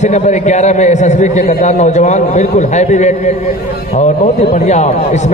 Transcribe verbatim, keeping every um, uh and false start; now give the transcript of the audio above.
Number ग्यारह में SSB के कद्दावर नौजवान, बिल्कुल हैवी वेट और बहुत ही बढ़िया इसमें।